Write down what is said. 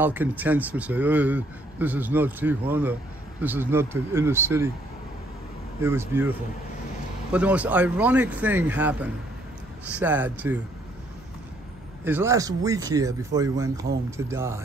Malcontents would say, oh, this is not Tijuana, this is not the inner city. It was beautiful. But the most ironic thing happened, sad too. His last week here before he went home to die,